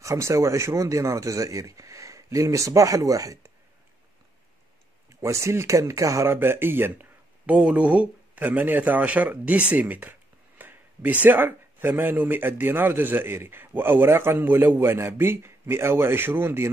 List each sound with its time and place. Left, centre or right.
0.0 s speech: right
5.2 s speech: right
7.4 s speech: centre